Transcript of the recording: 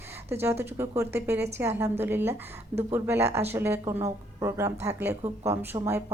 তো যতটুকু করতে পেরেছি আলহামদুলিল্লাহ। দুপুরবেলা আসলে কোনো প্রোগ্রাম থাকলে খুব কম সময়।